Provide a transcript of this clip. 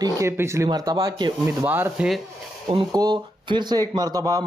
के पिछली मर्तबा के उम्मीदवार थे, उनको फिर से एक मर्तबा।